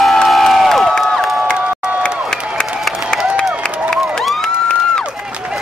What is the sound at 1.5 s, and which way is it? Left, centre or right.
Crowd, right.